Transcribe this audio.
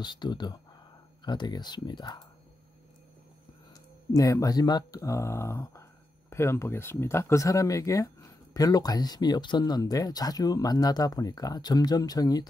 Understood가 되겠습니다. 네, 마지막 표현 보겠습니다. 그 사람에게 별로 관심이 없었는데 자주 만나다 보니까 점점 정이